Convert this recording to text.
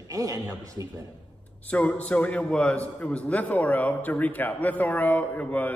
And help you sleep better. So it was Lithoro, to recap. Lithoro, it was